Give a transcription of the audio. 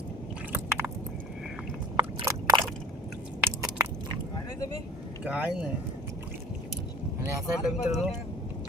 काय नाही. आणि या साईडला मित्रांनो.